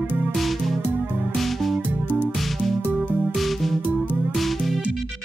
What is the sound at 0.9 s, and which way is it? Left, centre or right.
Music, right.